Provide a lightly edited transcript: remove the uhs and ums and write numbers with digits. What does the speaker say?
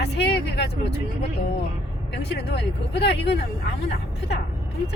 새 해가지고 죽는 것도 병실에 누워있는 그거보다 이거는 아무나 아프다. 통증.